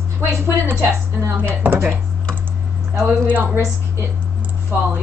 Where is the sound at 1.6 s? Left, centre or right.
Right.